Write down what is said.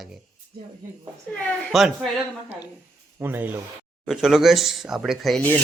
પણ હું નહીં લઉં. તો ચલો ગઈશ, આપણે ખાઈ લઈએ.